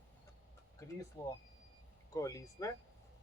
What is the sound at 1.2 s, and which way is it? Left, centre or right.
Speech, centre.